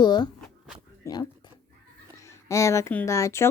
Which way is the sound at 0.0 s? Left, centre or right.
Centre.